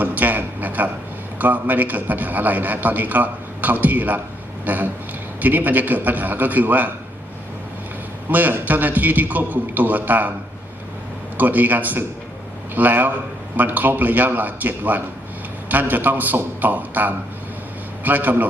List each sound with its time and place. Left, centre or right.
0.0 s a sound: right
1.4 s a man's voice: right
8.3 s a man's voice: right
11.3 s a man's voice: right